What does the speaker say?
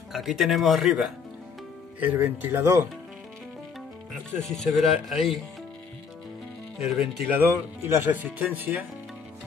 Aquí tenemos arriba el ventilador, no sé si se verá ahí, el ventilador y la resistencia.